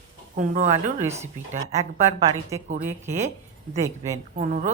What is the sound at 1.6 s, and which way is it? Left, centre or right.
Speech, right.